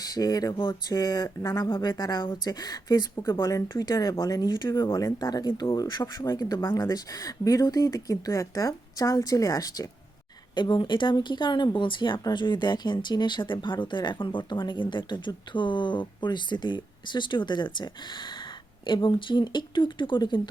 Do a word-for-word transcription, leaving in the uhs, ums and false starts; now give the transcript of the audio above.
হচ্ছে নানাভাবে তারা হচ্ছে ফেসবুকে বলেন, টুইটারে বলেন, ইউটিউবে বলেন, তারা কিন্তু সবসময় কিন্তু বাংলাদেশ বিরোধী কিন্তু একটা চাল চেলে আসছে। এবং এটা আমি কি কারণে বলছি, আপনারা যদি দেখেন চীনের সাথে ভারতের এখন বর্তমানে কিন্তু একটা যুদ্ধ পরিস্থিতি সৃষ্টি হতে যাচ্ছে এবং চীন একটু একটু করে কিন্তু।